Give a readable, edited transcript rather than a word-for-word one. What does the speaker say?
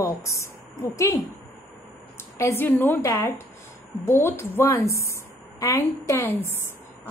Box. Okay. As you know that both ones and tens.